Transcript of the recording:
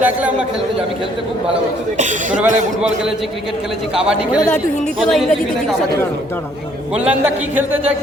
ডাকলে আমরা খেলতে যাই। আমি খেলতে খুব ভালোবাসি। ছোটবেলায় ফুটবল খেলেছি, ক্রিকেট খেলেছি, কাবাডি খেলেছি। একটু হিন্দিতে বা ইংরেজিতে জিজ্ঞাসা করুন। কল্যাণদা কি খেলতে চায়?